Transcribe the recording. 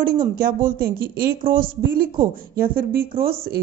हम क्या बोलते हैं कि ए क्रॉस बी लिखो या फिर बी क्रॉस ए।